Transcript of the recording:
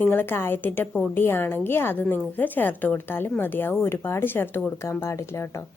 നിങ്ങൾ കായത്തിന്റെ പൊടിയാണെങ്കിൽ അത് നിങ്ങൾക്ക് ചേർത്ത് കൊടുത്താലും മതിയാവും. ഒരുപാട് ചേർത്ത് കൊടുക്കാൻ പാടില്ല കേട്ടോ.